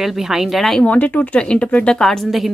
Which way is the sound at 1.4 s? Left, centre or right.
Left.